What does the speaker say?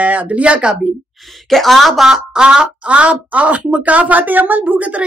अदलिया का भी कि आप मुकाफ़ात अमल भुगत रहे।